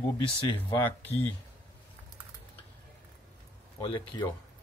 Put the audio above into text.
Observar aqui, olha aqui, ó.